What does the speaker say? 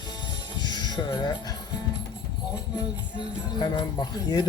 Şöyle hemen bak 7.